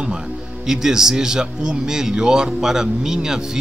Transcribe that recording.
Ama e deseja o melhor para minha vida.